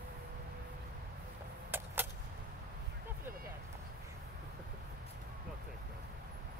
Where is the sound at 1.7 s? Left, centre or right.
Centre.